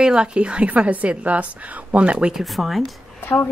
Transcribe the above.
Very lucky, like I said, last one that we could find.